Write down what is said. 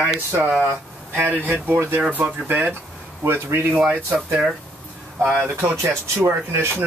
Nice padded headboard there above your bed with reading lights up there. The coach has two air conditioners.